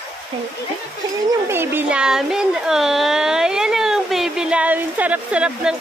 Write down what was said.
Ayan yung baby namin. Oh, ayan ang baby namin. Sarap-sarap ng